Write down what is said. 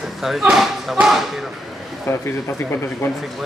Está difícil, está muy tiro. Está difícil, está 50-50.